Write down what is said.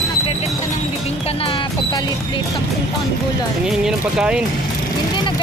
Nagbebenta ng bibingka na pagkalit-lit, 10 taon gulang. Nangihingi ng pagkain. Hindi.